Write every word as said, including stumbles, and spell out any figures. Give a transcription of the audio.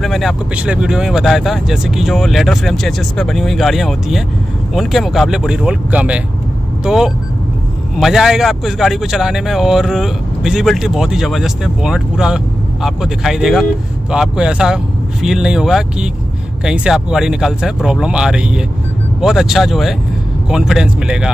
मैंने आपको पिछले वीडियो में बताया था, जैसे कि जो ladder frame chassis पे बनी हुई गाड़ियाँ होती हैं उनके मुकाबले बॉडी रोल कम है। तो मज़ा आएगा आपको इस गाड़ी को चलाने में और विजिबिलिटी बहुत ही ज़बरदस्त है। बोनट पूरा आपको दिखाई देगा, तो आपको ऐसा फील नहीं होगा कि कहीं से आपको गाड़ी निकालते समय प्रॉब्लम आ रही है। बहुत अच्छा जो है कॉन्फिडेंस मिलेगा।